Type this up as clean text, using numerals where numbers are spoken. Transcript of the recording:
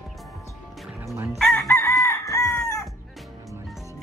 Kalamansi. Kalamansi.